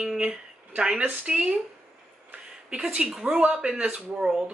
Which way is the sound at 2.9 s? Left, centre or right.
Right.